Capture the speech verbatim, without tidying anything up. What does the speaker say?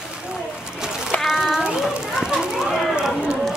Um.